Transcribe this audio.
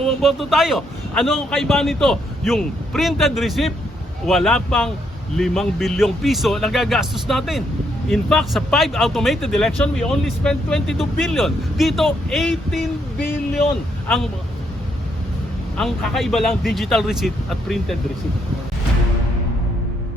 Bumoboto tayo. Ano ang kaiba nito? Yung printed receipt, wala pang 5 bilyong piso na gagastos natin. In fact, sa 5 automated election, we only spent 22 billion. Dito, 18 billion. Ang kakaiba lang, digital receipt at printed receipt.